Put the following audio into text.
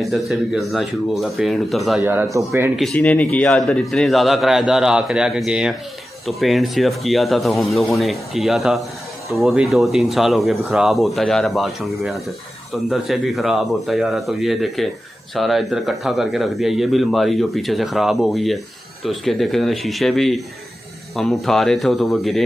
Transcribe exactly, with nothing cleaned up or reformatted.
इधर से भी गिरना शुरू हो गया, पेंट उतरता जा रहा है। तो पेंट किसी ने नहीं किया, इधर इतने ज़्यादा किराएदार आके रह के गए हैं, तो पेंट सिर्फ किया था तो हम लोगों ने किया था, तो वो भी दो तीन साल हो गए, अभी ख़राब होता जा रहा है बारिशों की वजह से, तो अंदर से भी ख़राब होता जा रहा है। तो ये देखें सारा इधर इकट्ठा करके रख दिया। ये भी अलमारी जो पीछे से ख़राब हो गई है, तो उसके देखें शीशे भी हम उठा रहे थे तो वो गिरे।